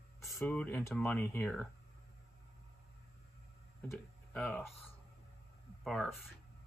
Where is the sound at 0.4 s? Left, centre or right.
Centre.